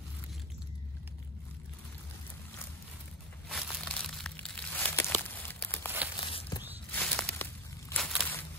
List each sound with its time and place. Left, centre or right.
3.4 s crumpling: centre
6.2 s walk: centre
6.9 s a sound: centre